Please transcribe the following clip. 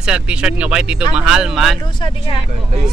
Sa t-shirt nga white dito mahal man. Baldusa diha.